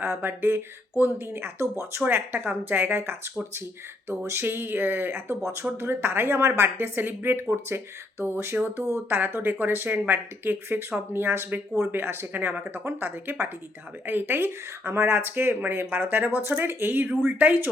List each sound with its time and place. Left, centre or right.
0.0 s speech: right
4.1 s speech: right
5.4 s speech: right
5.7 s speech: right
8.2 s a sound: right
9.0 s speech: right